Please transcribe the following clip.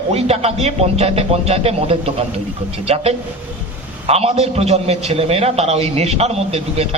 ওই টাকা দিয়ে পঞ্চায়েতে পঞ্চায়েতে মদের দোকান তৈরি করছে, যাতে আমাদের প্রজন্মের ছেলেমেয়েরা তারা ওই নেশার মধ্যে ডুবে থাকে।